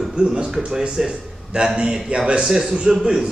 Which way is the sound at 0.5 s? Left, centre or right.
Centre.